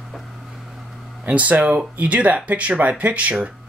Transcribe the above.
And so you do that picture by picture.